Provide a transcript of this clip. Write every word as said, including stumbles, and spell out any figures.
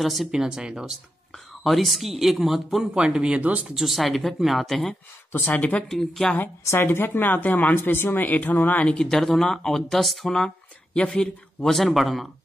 तरह से पीना चाहिए दोस्त। और इसकी एक महत्वपूर्ण पॉइंट भी है दोस्त जो साइड इफेक्ट में आते हैं। तो साइड इफेक्ट क्या है? साइड इफेक्ट में आते हैं मांसपेशियों में ऐंठन होना यानी कि दर्द होना और दस्त होना या फिर वजन बढ़ना।